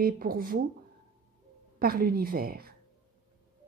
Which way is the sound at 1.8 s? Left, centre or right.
Right.